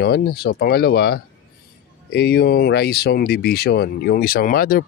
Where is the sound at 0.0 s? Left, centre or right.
Left.